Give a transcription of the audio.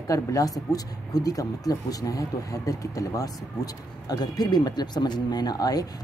Karbala से पूछ, खुदी का मतलब पूछना है तो हैदर की तलवार से पूछ। अगर फिर भी मतलब समझ में ना आए।